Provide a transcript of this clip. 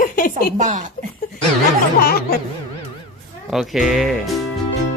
2 บาท โอเค